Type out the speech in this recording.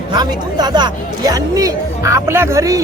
हा मिथुन दादा यांनी आपल्या घरी.